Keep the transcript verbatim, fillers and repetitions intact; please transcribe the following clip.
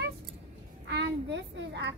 And this is actually.